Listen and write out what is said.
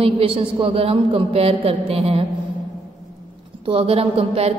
equations को अगर हम कंपेयर करते हैं तो अगर हम कंपेयर